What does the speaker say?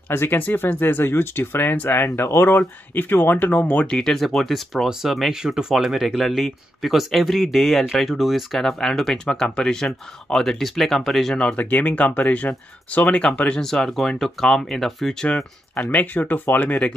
As you can see friends, there's a huge difference. And overall, if you want to know more details about this processor, make sure to follow me regularly, because every day I'll try to do this kind of AnTuTu benchmark comparison or the display comparison or the gaming comparison. So many comparisons are going to come in the future, and make sure to follow me regularly.